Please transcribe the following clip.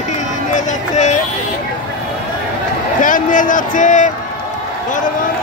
নিয়ে যাচ্ছে, ফ্যান নিয়ে যাচ্ছে।